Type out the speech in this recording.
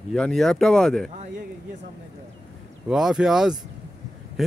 यानी एबटाबाद है। हाँ, ये सामने जो है। वाह फयाज।